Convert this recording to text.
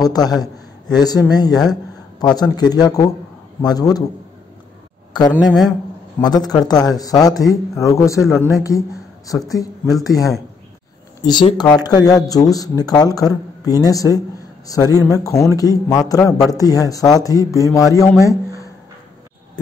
होता है। ऐसे में यह पाचन क्रिया को मजबूत करने में मदद करता है, साथ ही रोगों से लड़ने की शक्ति मिलती है। इसे काटकर या जूस निकाल कर पीने से शरीर में खून की मात्रा बढ़ती है, साथ ही बीमारियों में।